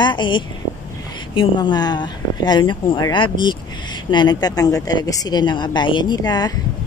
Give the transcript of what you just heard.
Yung mga, lalo na kung Arabic, na nagtatanggal talaga sila ng abaya nila.